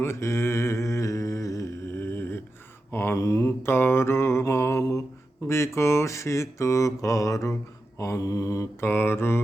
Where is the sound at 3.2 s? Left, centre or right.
Left.